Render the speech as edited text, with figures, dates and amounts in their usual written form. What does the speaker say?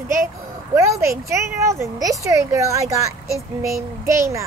Today we're opening Jerry Girls, and this Jerry Girl I got is named Dana.